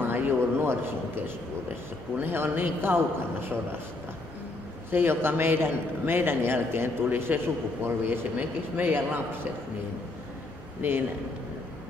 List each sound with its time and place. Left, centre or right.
0.0 s a sound: right
2.1 s a man's voice: right
4.9 s a man's voice: right
10.8 s a man's voice: right